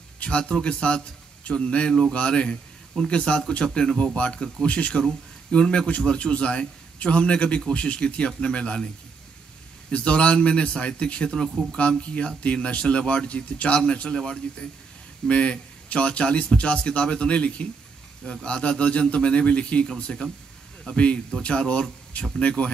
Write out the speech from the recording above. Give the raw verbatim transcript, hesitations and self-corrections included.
छात्रों के साथ जो नए लोग आ रहे हैं उनके साथ कुछ अपने अनुभव बांट कर कोशिश करूं कि उनमें कुछ वर्चूज़ आएँ जो हमने कभी कोशिश की थी अपने में लाने की। इस दौरान मैंने साहित्यिक क्षेत्र में खूब काम किया, तीन नेशनल अवार्ड जीते, चार नेशनल अवार्ड जीते। मैं चालीस पचास किताबें तो नहीं लिखी, आधा दर्जन तो मैंने भी लिखी कम से कम, अभी दो चार और छपने को हैं।